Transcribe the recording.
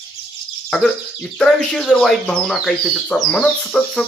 अगर इतराविषयी जर वाईट भावना काही त्याच्यात मनात सतत.